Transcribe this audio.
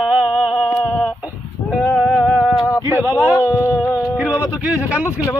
কি রে বাবা, কি রে বাবা, তোর কি হয়েছে? কান্দস কি?